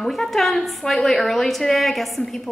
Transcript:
We got done slightly early today. I guess some people